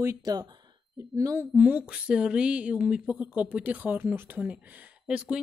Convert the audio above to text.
Կապույտ է, նու մուգ սեռի ու մի փոքր կապույտի խառնուրդ ունի։ Այս գույնը։